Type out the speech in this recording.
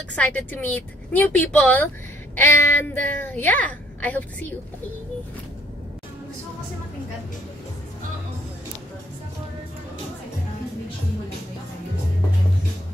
Excited to meet new people, and yeah, I hope to see you. Bye! Gusto ko kasi matingkad. Oo. Sa color.